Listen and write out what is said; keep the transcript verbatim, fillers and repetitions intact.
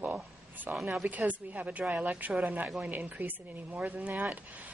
So now because we have a dry electrode, I'm not going to increase it any more than that.